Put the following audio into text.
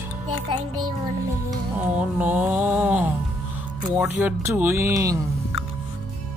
Yes, I'm going 1 minute. Oh no. What you're doing?